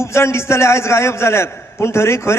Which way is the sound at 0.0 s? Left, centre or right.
Left.